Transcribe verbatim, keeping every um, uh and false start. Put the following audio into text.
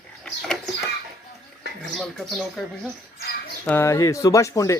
घरमालकाचं नाव काय भैया? अं, हे सुभाष फोंडे.